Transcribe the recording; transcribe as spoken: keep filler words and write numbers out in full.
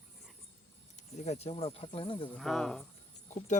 एका चेंबडा फाकलाय ना त्याचा. हा. खूप त्या.